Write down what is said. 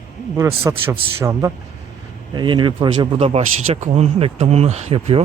Burası satış ofisi şu anda. Yeni bir proje burada başlayacak. Onun reklamını yapıyor.